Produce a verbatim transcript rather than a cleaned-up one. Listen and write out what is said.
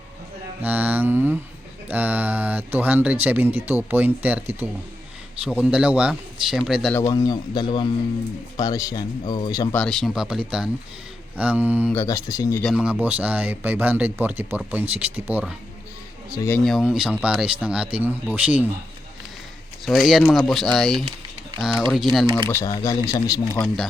ng uh, two hundred seventy-two point three two. So kung dalawa, syempre dalawang dalawang pares yan o isang pares yung papalitan. Ang gagastusin nyo dyan mga boss ay five hundred forty-four point six four. So yan yung isang pares ng ating bushing. So iyan mga boss ay uh, original mga boss, ah, galing sa mismong Honda.